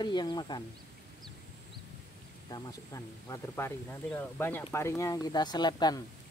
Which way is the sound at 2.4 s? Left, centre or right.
Centre.